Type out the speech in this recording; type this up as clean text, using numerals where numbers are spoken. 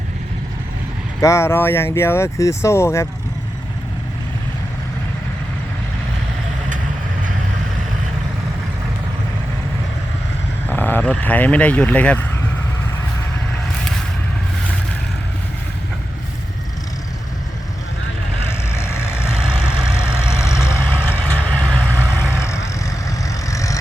ก็รออย่างเดียวก็คือโซ่ครับ รถไถไม่ได้หยุดเลยครับ